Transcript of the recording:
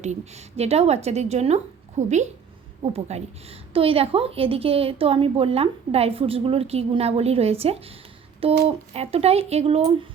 যেটাও বাচ্চাদের জন্য খুবই উপকারী। তো এই দেখো, এদিকে তো আমি বললাম ড্রাই ফ্রুটসগুলোর কী গুণাবলী রয়েছে। তো এতটাই এগুলো।